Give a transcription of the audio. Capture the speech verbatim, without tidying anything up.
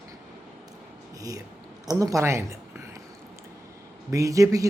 ഈ ഒന്നും പറയാനില്ല. ബി ജെ പിക്ക്.